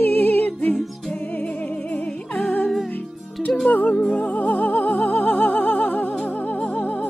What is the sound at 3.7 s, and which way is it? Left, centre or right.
Music, left.